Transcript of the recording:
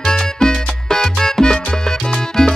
(no speech)